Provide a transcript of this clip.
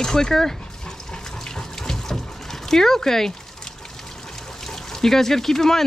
Quicker. You're okay. You guys got to keep in mind